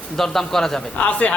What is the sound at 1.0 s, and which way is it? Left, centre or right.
Speech, left.